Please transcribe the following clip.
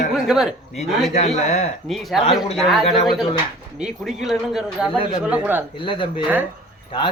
இங்க பாரு. நீ சொல்லித்தான் இல்ல. நீ பால் குடிக்கிறவன் கேட்டா கூட சொல்லுவேன். நீ குடிக்கலங்கிறதுக்காக நீ சொல்லக்கூடாது. இல்ல தம்பி.